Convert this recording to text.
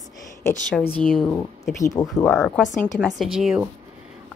It shows you the people who are requesting to message you.